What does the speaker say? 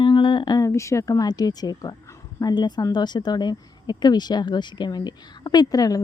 ഞങ്ങൾ വിഷുവൊക്കെ മാറ്റി വെച്ചേക്കുവാ, നല്ല സന്തോഷത്തോടെയും ഒക്കെ വിഷു ആഘോഷിക്കാൻ വേണ്ടി. അപ്പോൾ ഇത്രയേ ഉള്ളൂ.